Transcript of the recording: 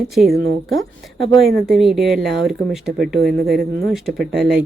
ചെയ്ത് നോക്കുക. അപ്പോൾ ഇന്നത്തെ വീഡിയോ എല്ലാവർക്കും ഇഷ്ടപ്പെട്ടു എന്ന് കരുതുന്നു. ഇഷ്ടപ്പെട്ടാൽ ലൈക്ക്